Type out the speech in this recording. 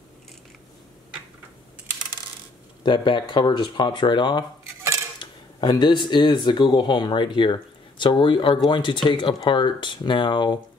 That back cover just pops right off. And this is the Google Home right here. So we are going to take apart now.